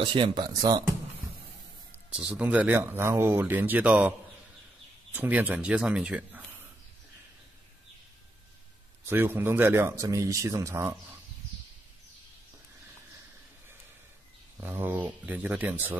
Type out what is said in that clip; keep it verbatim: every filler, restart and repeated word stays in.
线板上，指示灯在亮，然后连接到充电转接上面去。只有红灯在亮，证明仪器正常。然后连接到电池。